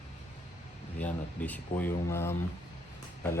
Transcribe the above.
Ayan, at busy po yung